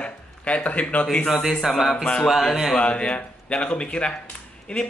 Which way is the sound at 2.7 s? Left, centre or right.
Left.